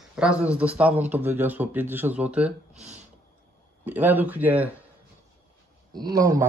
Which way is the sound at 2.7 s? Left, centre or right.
Right.